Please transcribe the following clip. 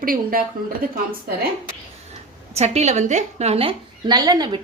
எப்படி உண்டாக்கணுன்றது காமிச்சு தரேன். சட்டியில் வந்து நான் நல்லெண்ணெய் விட்டு.